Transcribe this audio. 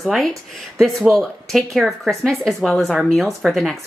Light. This will take care of Christmas as well as our meals for the next